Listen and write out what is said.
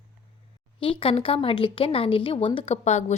ಈ ಕನಕ ಮಾಡಲಿಕ್ಕೆ ನಾನಿಲ್ಲಿ 1 ಕಪ್ ಆಗುವಷ್ಟು.